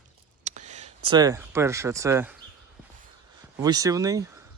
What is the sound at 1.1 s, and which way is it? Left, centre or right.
Speech, centre.